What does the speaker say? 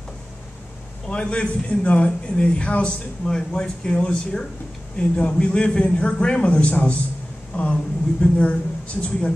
Well, I live in a house that my wife Gail is here, and we live in her grandmother's house. We've been there since we got